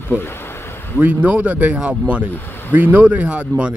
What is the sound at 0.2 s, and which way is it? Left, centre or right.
Speech, left.